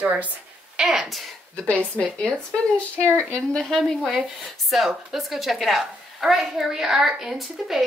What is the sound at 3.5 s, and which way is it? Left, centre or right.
A woman's voice, centre.